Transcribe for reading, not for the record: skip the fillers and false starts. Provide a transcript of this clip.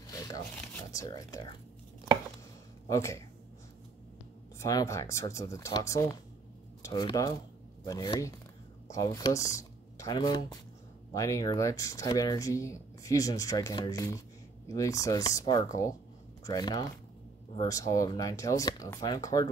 There you go. That's it right there. Okay. Final pack starts with the Toxel, Totodile, Buneary, Clobbopus, Tynamo, Lightning or Electric type Energy, Fusion Strike Energy, Elixa's Sparkle, Dreadnought, Reverse Holo of Ninetales, and the final card.